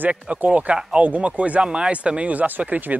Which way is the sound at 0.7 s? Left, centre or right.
Centre.